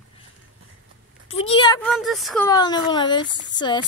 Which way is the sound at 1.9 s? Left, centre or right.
Centre.